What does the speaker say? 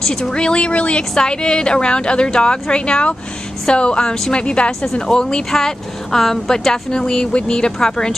She's really, really excited around other dogs right now, so she might be best as an only pet, but definitely would need a proper